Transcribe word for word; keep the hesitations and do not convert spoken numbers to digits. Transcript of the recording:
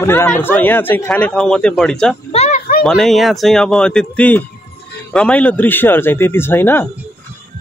पनि राम्रो छ। यहाँ चाहिँ खाने ठाउँ मात्रै बढी छ भने यहाँ चाहिँ अब त्यति रमाइलो दृश्यहरू चाहिँ त्यति छैन।